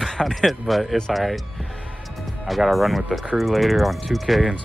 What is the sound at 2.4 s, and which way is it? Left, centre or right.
Speech, centre.